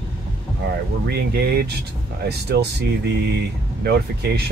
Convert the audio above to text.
All right, we're re-engaged. I still see the notification.